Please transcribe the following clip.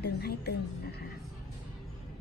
ดึงให้ตึงนะคะ